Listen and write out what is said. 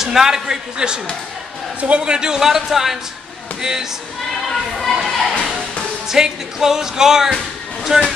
Not a great position. So what we're going to do a lot of times is take the closed guard, turn it